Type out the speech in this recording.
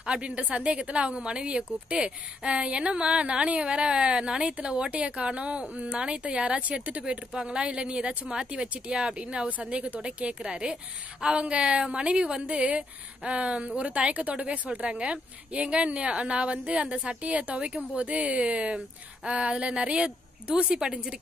அப்படின்ற சந்தேகத்துல அவங்க மனைவியை கூப்பிட்டு, என்னம்மா நாணயம் வேற, நாணயத்துல ஓட்டைய காணோம், நாணயத்தை யாராச்சும் எடுத்துட்டு போயிட்டு இருப்பாங்களா, இல்ல நீ ஏதாச்சும் மாத்தி வச்சிட்டியா அப்படின்னு அவர் சந்தேகத்தோட கேக்குறாரு. அவங்க மனைவி வந்து ஒரு தயக்கத்தோடவே சொல்றாங்க, ஏங்க நான் வந்து அந்த சட்டையை துவைக்கும் போது அதுல நிறைய தூசி படிஞ்சிருக்கு.